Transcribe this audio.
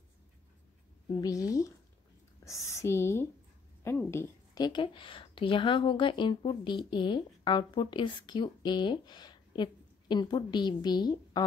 B, C and D. ठीक है, तो यहाँ होगा input DA, output is QA, input DB,